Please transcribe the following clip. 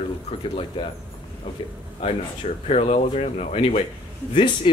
A little crooked like that. Okay, I'm not sure. Parallelogram? No. Anyway, this